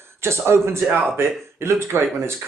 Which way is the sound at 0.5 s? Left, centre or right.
Right.